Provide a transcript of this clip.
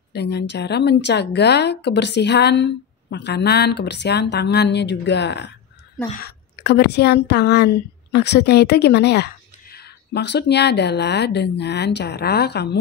Dengan cara menjaga kebersihan makanan, kebersihan tangannya juga. Nah, kebersihan tangan, maksudnya itu gimana ya? Maksudnya adalah dengan cara kamu